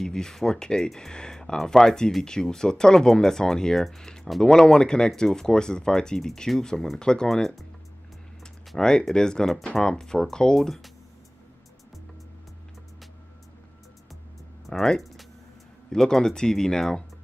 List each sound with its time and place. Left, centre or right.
0.0 s speech: centre
8.7 s speech: centre
14.7 s speech: centre